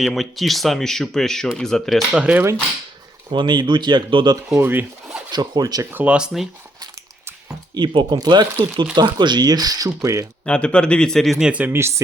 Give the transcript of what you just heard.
Ті ж самі щупи, що і за 300 гривень. Вони йдуть як додаткові. Чохольчик класний. І по комплекту тут також є щупи. А тепер дивіться, різниця між